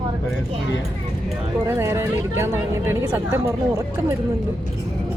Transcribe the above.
കുറേ നേരമായാലും ഇരിക്കാൻ തുടങ്ങിയിട്ട് എനിക്ക് സത്യം പറഞ്ഞ് ഉറക്കം വരുന്നുണ്ട്.